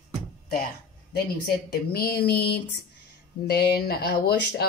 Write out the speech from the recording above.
There. Then you set the minutes. Then wash.